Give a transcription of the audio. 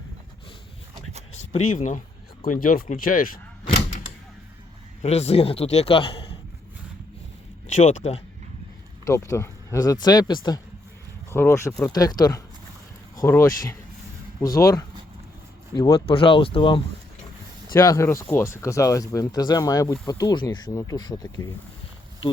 Справно, кондьор включаєш. Резина тут яка чітка. Тобто зацепіста, хороший протектор, хороший узор. І от, пожалуйста, вам тяги, розкоси. Казалось бы, МТЗ має бути потужніше, ну тут що таке? Тут.